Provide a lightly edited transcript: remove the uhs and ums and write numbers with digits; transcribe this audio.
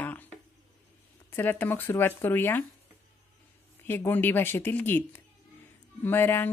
चला तर मग सुरुवात करूया. हे गोंडी भाषेतील गीत. मरांग.